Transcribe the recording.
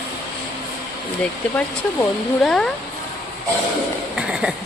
দেখতে পাচ্ছ বন্ধুরা?